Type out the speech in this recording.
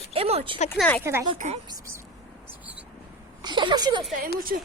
Emoç. Bakın arkadaşlar. Bakın. Emoç'u göster, Emoç'u.